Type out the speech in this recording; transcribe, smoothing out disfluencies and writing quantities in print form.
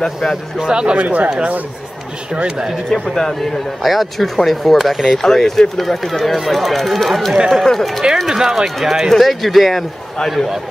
That's bad. This is going on the internet. I would have destroyed that. Dude, you can't put that on the internet. I got 224 back in 8th grade. I like to say for the record that Aaron likes guys. Aaron does not like guys. Thank you, Dan. I do.